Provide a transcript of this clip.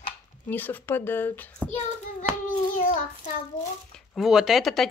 Не совпадают. Я уже заменила совок. Вот, а это.